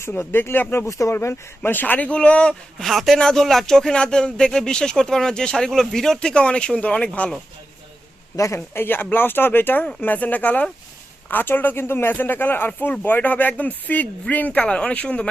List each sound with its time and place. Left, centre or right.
0.0 s speech: left
0.9 s speech: left
1.1 s speech: left; by 7.3 s centre
8.4 s speech: left
8.7 s speech: left